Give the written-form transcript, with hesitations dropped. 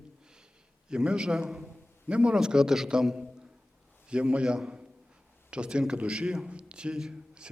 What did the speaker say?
І ми вже не можемо сказати, що там є моя частинка душі в тій.